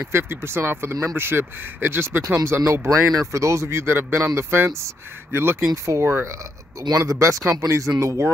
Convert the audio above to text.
50% off of the membership, it just becomes a no-brainer for those of you that have been on the fence. You're looking for one of the best companies in the world.